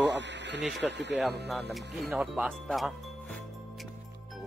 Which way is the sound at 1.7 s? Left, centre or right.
Centre.